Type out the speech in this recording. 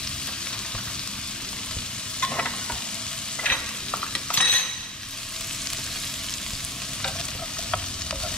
(no speech)